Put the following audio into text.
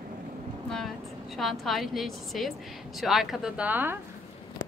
Evet, şu an tarihle iç içeyiz. Şu arkada da.